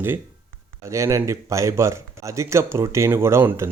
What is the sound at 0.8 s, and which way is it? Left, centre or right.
Speech, right.